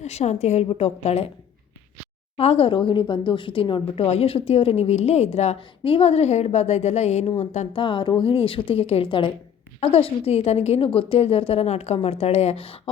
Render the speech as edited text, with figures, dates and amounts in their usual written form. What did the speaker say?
ಶಾಂತಿ ಹೇಳ್ಬಿಟ್ಟು ಹೋಗ್ತಾಳೆ. ಆಗ ರೋಹಿಣಿ ಬಂದು ಶ್ರುತಿ ನೋಡ್ಬಿಟ್ಟು, ಅಯ್ಯೋ ಶ್ರುತಿಯವರೇ, ನೀವು ಇಲ್ಲೇ ಇದ್ರಾ? ನೀವಾದರೂ ಹೇಳ್ಬಾರ್ದ ಇದೆಲ್ಲ ಏನು ಅಂತ ರೋಹಿಣಿ ಶ್ರುತಿಗೆ ಕೇಳ್ತಾಳೆ. ಆಗ ಶ್ರುತಿ ತನಗೇನು ಗೊತ್ತೇ ಇಲ್ದವ್ರ ಥರ ನಾಟಕ ಮಾಡ್ತಾಳೆ.